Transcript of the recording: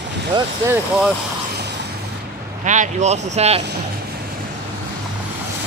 Oh, Santa Claus. Hat, he lost his hat.